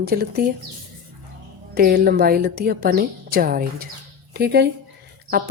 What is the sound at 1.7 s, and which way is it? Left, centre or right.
Speech, centre.